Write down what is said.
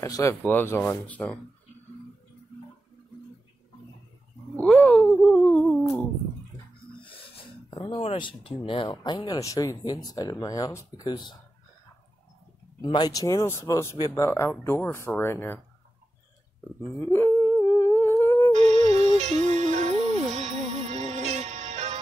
I actually have gloves on, so. Woo! I don't know what I should do now. I ain't gonna show you the inside of my house because my channel's supposed to be about outdoor for right now.